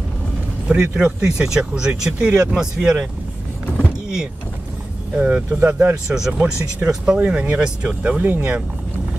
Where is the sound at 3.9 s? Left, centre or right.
Centre.